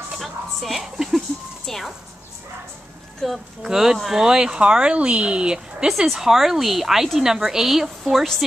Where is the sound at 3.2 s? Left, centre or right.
Centre.